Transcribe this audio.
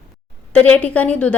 तर या ठिकाणी दुधा